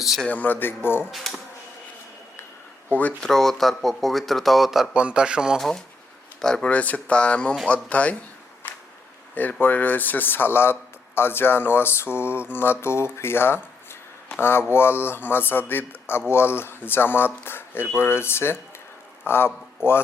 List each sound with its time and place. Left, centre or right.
0.3 s speech: left
3.2 s speech: centre
5.5 s speech: centre
6.7 s speech: left
9.3 s a man's voice: left